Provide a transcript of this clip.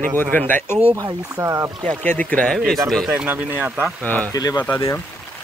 बहुत गंदा है। ओ भाई साहब, क्या क्या दिख रहा है इसमें? केदार को तैरना भी नहीं आता। हाँ। आपके लिए बता दें हम।